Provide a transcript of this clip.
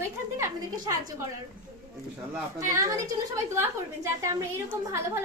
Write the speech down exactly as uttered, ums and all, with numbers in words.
এখান থেকে আপনাদেরকে সাহায্য করার। ইনশাআল্লাহ। আপনাদের আর আমাদের জন্য সবাই দোয়া করবেন যাতে আমরা এরকম ভালো ভালো।